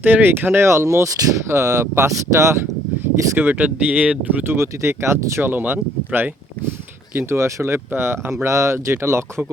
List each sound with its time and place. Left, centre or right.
0.0 s speech: right
3.0 s speech: right
4.4 s speech: right
7.2 s speech: right